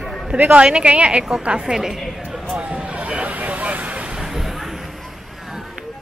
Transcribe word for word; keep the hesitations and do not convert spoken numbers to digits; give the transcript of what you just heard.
Tapi kalau ini kayaknya Eco Cafe deh.